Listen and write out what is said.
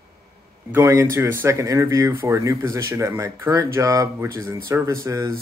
Going into a second interview for a new position at my current job, which is in services.